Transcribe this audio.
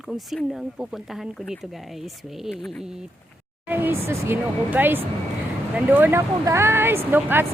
Kung sino ang pupuntahan ko dito, guys. Wait. Ay, sus, Ginoo ko, guys. Nandoon ako, guys. Look at.